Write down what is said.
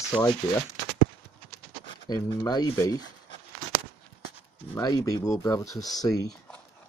Side there, and maybe we'll be able to see.